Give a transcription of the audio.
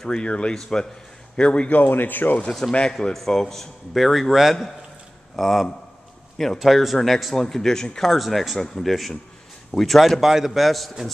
3-year lease, but here we go, and it shows. It's immaculate, folks. Berry red. You know, tires are in excellent condition. Car's in excellent condition. We try to buy the best and